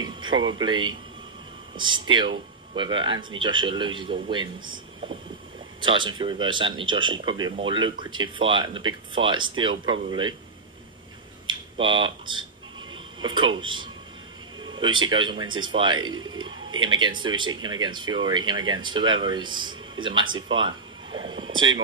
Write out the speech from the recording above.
Probably still, whether Anthony Joshua loses or wins, Tyson Fury versus Anthony Joshua is probably a more lucrative fight and a bigger fight still, probably. But, of course, Usyk goes and wins this fight. Him against Usyk, him against Fury, him against whoever is a massive fight. Two more.